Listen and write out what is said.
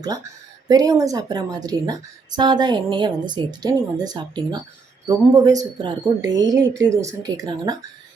பெரியவங்க சாப்பிட்ற மாதிரினா சாதா எண்ணெயை வந்து சேர்த்துட்டு நீங்கள் வந்து சாப்பிட்டீங்கன்னா ரொம்பவே சூப்பராக இருக்கும். டெய்லி இட்லி தோசைன்னு கேட்குறாங்கன்னா.